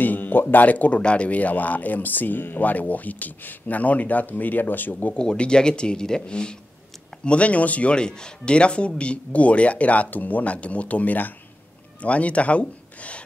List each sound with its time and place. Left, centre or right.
0.0 s speech: left
5.1 s speech: centre